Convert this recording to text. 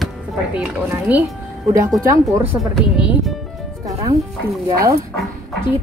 Seperti itu. Nah, ini udah aku campur seperti ini. Sekarang tinggal kita